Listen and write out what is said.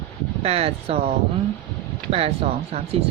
8282343